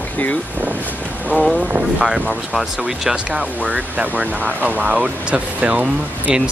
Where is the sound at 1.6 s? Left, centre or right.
Centre.